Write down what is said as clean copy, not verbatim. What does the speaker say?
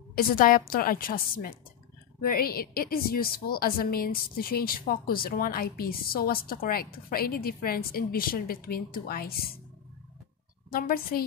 is a diopter adjustment, wherein it is useful as a means to change focus on one eyepiece so as to correct for any difference in vision between two eyes. Number 3